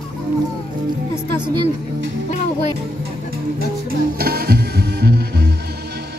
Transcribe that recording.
Está subiendo. Güey.